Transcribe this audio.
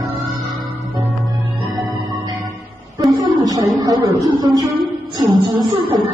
本次路程还有1分钟，请急速等。